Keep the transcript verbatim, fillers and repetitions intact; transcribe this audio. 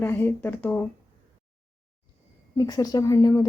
आहे तर तो मिक्सरच्या भांड्यामध्ये.